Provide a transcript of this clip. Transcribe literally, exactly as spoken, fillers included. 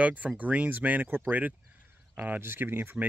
Doug from Greensman Incorporated. Uh, just giving you information.